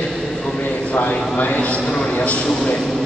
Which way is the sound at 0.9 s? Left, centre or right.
Left.